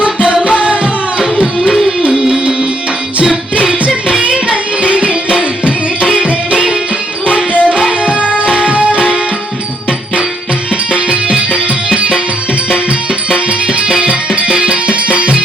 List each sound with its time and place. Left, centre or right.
0.0 s music: right
1.2 s music: right
3.5 s music: right
10.9 s music: right
14.0 s music: right